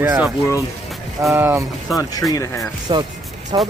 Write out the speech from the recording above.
What's up, world? I'm on a tree and a half. So tell